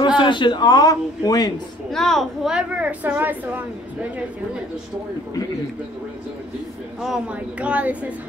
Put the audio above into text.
Whoever finishes all wins. No, whoever survives the longest. We're just doing it. The story for me has been the red zone defense. Oh my god, this is